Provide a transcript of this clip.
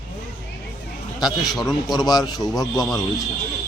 তাকে স্মরণ করবার সৌভাগ্য আমার হয়েছে।